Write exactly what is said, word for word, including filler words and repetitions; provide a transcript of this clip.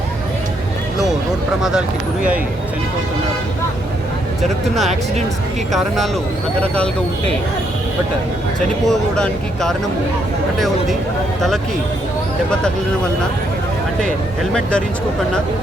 లో రోడ్ ప్రమాదాలకి గురి అయి చనిపోతున్నారు. జరుగుతున్న యాక్సిడెంట్స్కి కారణాలు రకరకాలుగా ఉంటే, బట్ చనిపోవడానికి కారణం ఒకటే ఉంది, తలకి దెబ్బ తగిలిన వలన, అంటే హెల్మెట్ ధరించుకోకుండా.